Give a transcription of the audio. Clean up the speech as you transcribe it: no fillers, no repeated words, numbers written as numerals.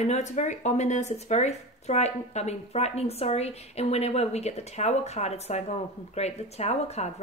I know it's very ominous, it's very frightening, sorry. And whenever we get the Tower card, it's like, oh, great, the Tower card,